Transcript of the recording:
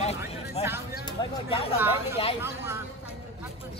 Mới có trái thôi để cái vậy.